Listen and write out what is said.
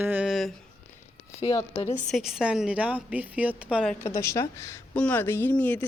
Fiyatları 80 lira bir fiyatı var arkadaşlar. Bunlar da 27.